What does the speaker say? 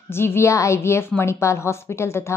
જીવિયા IVF Manipal hospital તથા.